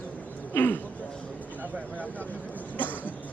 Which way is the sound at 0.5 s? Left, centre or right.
Left.